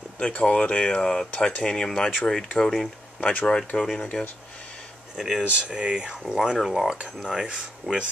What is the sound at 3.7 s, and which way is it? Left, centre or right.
Speech, left.